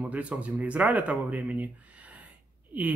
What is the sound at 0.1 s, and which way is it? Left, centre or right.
Speech, right.